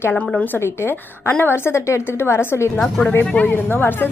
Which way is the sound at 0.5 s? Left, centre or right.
Left.